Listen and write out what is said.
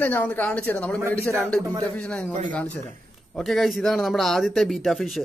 ഞാൻ ഒന്ന് കാണിച്ചു തരാം. നമ്മൾ മേടിച്ച രണ്ട് ബീറ്റ ഫിഷിനെ ഞങ്ങളൊന്ന് കാണിച്ചു തരാം. ഓക്കെ ഗൈസ്, ഇതാണ് നമ്മുടെ ആദ്യത്തെ ബീറ്റ ഫിഷ്.